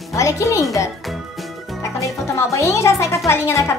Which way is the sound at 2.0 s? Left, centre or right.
Left.